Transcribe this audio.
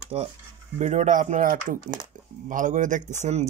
তো ভিডিওটা আপনারা একটু ভালো করে দেখতেছেন।